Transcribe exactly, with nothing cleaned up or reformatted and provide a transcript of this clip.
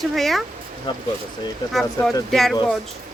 ভাইয়া? হাফ গজ আছে এটা। হাফ গজ, দেড় গজ।